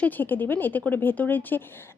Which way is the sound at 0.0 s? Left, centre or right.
Left.